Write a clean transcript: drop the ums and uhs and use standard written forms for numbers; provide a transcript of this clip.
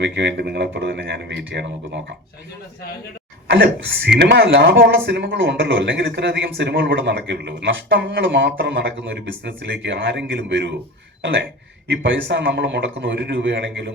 സിനിമയ്ക്ക് വേണ്ടി നിങ്ങളെപ്പോലെ തന്നെ ഞാനും വെയിറ്റ് ചെയ്യണം, നമുക്ക് നോക്കാം. അല്ല, സിനിമ ലാഭമുള്ള സിനിമകളും ഉണ്ടല്ലോ, അല്ലെങ്കിൽ ഇത്രയധികം സിനിമകൾ ഇവിടെ നടക്കില്ലല്ലോ. നഷ്ടങ്ങൾ മാത്രം നടക്കുന്ന ഒരു ബിസിനസ്സിലേക്ക് ആരെങ്കിലും വരുമോ, അല്ലേ? ഈ പൈസ നമ്മൾ മുടക്കുന്ന ഒരു രൂപയാണെങ്കിലും.